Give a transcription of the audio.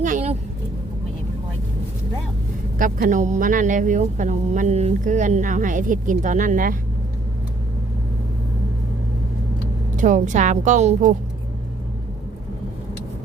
ไงเนาะ แม่มันคอยกินแล้ว กับขนมมันนั่นแหละวิวขนมมันคืออันเอาให้อาทิตย์กินตอนนั้นนะ โถงสามกล้องผู้